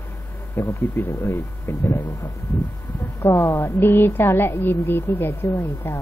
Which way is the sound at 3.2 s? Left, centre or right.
Left.